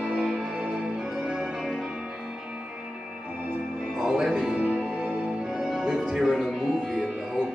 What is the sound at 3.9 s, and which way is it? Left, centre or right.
Music, centre.